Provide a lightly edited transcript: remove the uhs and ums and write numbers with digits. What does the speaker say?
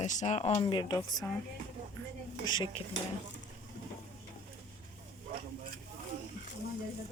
Arkadaşlar 11.90 bu şekilde.